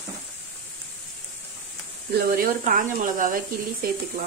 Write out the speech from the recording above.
இதில் ஒரே ஒரு காஞ்ச மிளகாவை கிள்ளி சேர்த்துக்கலாம்.